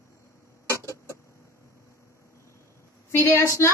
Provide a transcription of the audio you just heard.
ফিরে আসলাম।